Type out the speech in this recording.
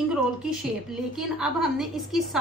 Role की shape, लेकिन अब हमने इसकी।